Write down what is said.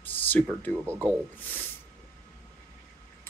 Super doable goal.